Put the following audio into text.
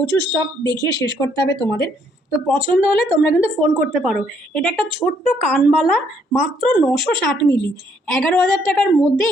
প্রচুর স্টক দেখিয়ে শেষ করতে হবে তোমাদের। তো পছন্দ হলে তোমরা কিন্তু ফোন করতে পারো। এটা একটা ছোট্ট কানবালা, মাত্র 960 মিলি, 11,000 টাকার মধ্যে।